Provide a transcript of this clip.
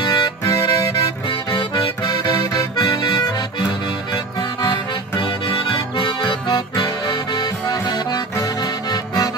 (no speech)